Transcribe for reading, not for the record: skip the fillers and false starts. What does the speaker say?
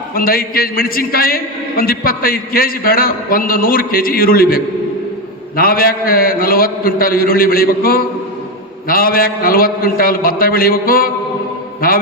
ಒಂದು 5 ಕೆಜಿ ಮೆಣಸಿನ್ಕಾಯಿ, ಒಂದು 25 ಕೆಜಿ ಬೇಡ, ಒಂದು 100 ಕೆಜಿ ಈರುಳ್ಳಿ ಬೇಕು. ನಾವ್ಯಾಕೆ 40 ಕ್ವಿಂಟಾಲ್ ಈರುಳ್ಳಿ ಬೆಳಿಬೇಕು? ನಾವ್ಯಾಕೆ 40 ಕ್ವಿಂಟಾಲ್ ಭತ್ತ ಬೆಳಿಬೇಕು? ನಾವು.